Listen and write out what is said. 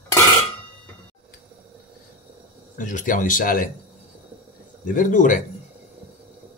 Aggiustiamo di sale le verdure.